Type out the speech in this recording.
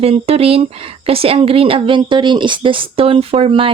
Aventurine kasi ang green aventurine is the stone for money.